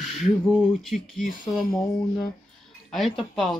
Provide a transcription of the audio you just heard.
Животики Соломона. А это пал.